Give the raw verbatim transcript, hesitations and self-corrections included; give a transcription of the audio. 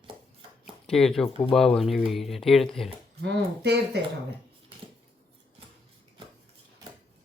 તેર ચોકું બાવન, એવી રીતે તેર તેર. હમ, તેર તેર હવે.